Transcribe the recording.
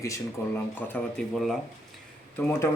করলাম, কথাবার্তা বললাম। তো মোটামুটি।